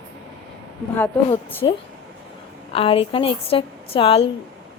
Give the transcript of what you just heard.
ভাতও হচ্ছে। আর এখানে এক্সট্রা চাল।